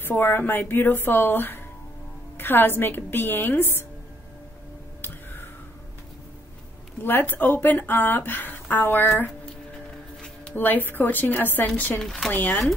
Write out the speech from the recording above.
For my beautiful cosmic beings, let's open up our Lifecoaching Ascension Plan.